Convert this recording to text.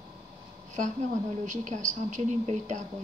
فهم آنالوژیک است. همچنین بیت درباره.